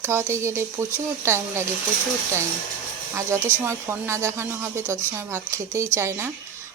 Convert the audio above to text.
খাওয়াতে গেলে প্রচুর টাইম লাগে, প্রচুর টাইম। আর যত সময় ফোন না দেখানো হবে তত সময় ভাত খেতেই চায় না।